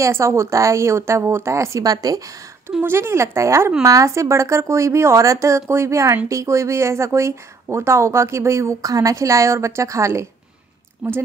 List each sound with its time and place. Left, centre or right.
0.0 s a woman's voice: right
2.8 s a woman's voice: right
11.0 s a woman's voice: centre